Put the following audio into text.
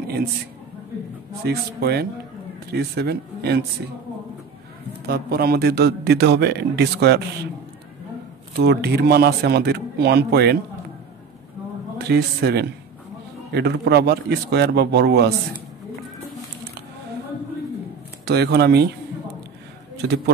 ইঞ্চি, 6.37 ইঞ্চি। তারপর আমাদের দিতে হবে ডি স্কোয়ার। তো ডির মান আছে আমাদের 1.37, এটার উপর আবার স্কোয়ার বা বর্গ আছে। তো এখন আমি যদি